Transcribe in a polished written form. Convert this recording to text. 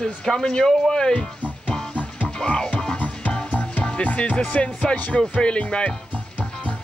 Is coming your way. Wow. This is a sensational feeling, mate.